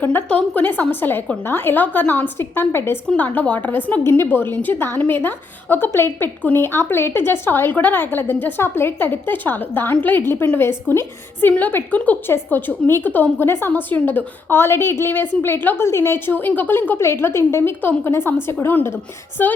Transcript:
తోముకునే సమస్య లేకుండా ఇలా ఒక non stick pan పెట్టేసుకుని దాంట్లో వాటర్ వేసి ఒక గిన్నె బోర్లించి దాని మీద ఒక ప్లేట్ పెట్టుకుని ఆ plate just oil కూడా రాయకలేదండి, జస్ట్ ఆ ప్లేట్ తడిపితే చాలు. దాంట్లో ఇడ్లీ పిండి వేసుకుని సిమ్లో పెట్టుకుని కుక్ చేసుకోవచ్చు. మీకు తోముకునే సమస్య ఉండదు. ఆల్రెడీ ఇడ్లీ వేసిన ప్లేట్లో ఒకరు తినేయచ్చు, ఇంకొకరు ఇంకో ప్లేట్లో తింటే మీకు తోముకునే సమస్య కూడా ఉండదు. సో